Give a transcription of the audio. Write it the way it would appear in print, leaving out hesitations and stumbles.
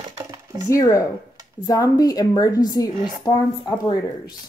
0. Zombie emergency response operators.